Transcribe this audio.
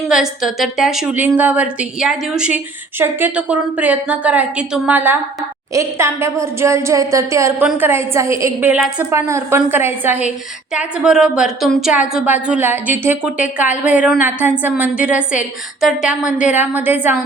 असतं, तर त्या शिवलिंगावरती या दिवशी शक्यतो करून प्रयत्न करा की तुम्हाला एक तांब्याभर जल जे आहे तर ते अर्पण करायचं आहे, एक बेलाचं पान अर्पण करायचं आहे. त्याचबरोबर तुमच्या आजूबाजूला जिथे कुठे कालभैरवनाथांचं मंदिर असेल तर त्या मंदिरामध्ये जाऊन.